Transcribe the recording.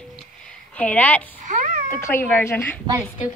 Okay, that's the clean version. But it's still.